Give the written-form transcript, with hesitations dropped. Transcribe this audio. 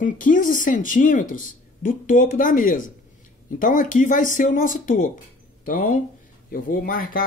Com 15 centímetros do topo da mesa. Então aqui vai ser o nosso topo. Então eu vou marcar.